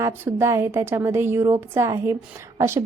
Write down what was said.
मॅपसुद्धा आहे, त्याच्यामध्ये युरोपचा आहे. असे.